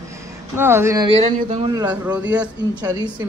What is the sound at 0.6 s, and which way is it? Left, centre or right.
Speech, centre.